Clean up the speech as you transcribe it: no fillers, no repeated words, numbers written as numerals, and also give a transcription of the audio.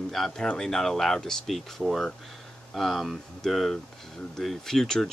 Apparently not allowed to speak for the future.